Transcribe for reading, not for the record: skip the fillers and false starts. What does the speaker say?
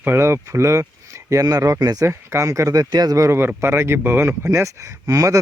फळं, फुलं यांना रोखण्याचं काम करतं. त्याचबरोबर परागीभवन होण्यास मदत.